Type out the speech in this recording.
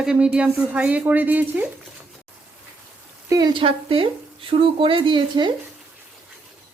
Medium to হাইয়ে করে দিয়েছি। তেল ছাড়তে শুরু করে দিয়েছে।